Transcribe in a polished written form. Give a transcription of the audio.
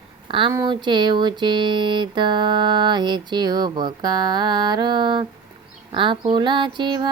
आमुचे उचित हेची उपकार. आपुलाची.